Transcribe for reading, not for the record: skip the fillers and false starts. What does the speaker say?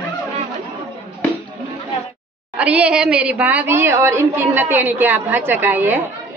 और ये है मेरी भाभी और इनकी नतेनी के आप भाचक आई है।